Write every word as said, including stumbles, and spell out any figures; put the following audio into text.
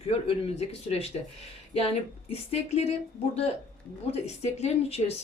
Önümüzdeki süreçte. Yani istekleri burada burada isteklerin içerisinde.